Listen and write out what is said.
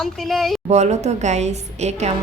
বলো তো গাইস, এ কেমন?